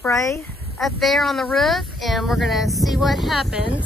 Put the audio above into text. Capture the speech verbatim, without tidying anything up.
Spray up there on the roof, and we're gonna see what happens.